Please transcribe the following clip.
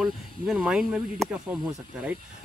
Even mind में भी DT का फॉर्म हो सकता है, राइट।